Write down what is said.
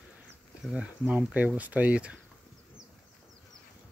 Это мамка его стоит.